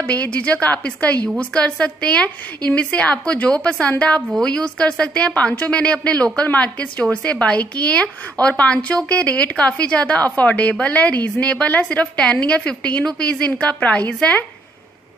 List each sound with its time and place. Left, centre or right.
0.0 s a woman's voice: centre